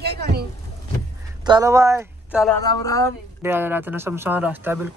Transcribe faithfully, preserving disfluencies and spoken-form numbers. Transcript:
चलो भाई, चलो, राम राम। रात ना शमशान रास्ता बिल्कुल।